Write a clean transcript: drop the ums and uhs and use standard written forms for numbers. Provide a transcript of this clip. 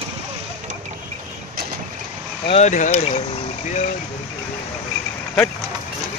Aduh, aduh, biar.